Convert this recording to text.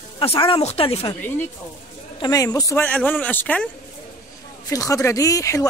اسعارها مختلفة. بعينك. تمام. بصوا بقى الألوان والاشكال. في الخضرة دي حلوة.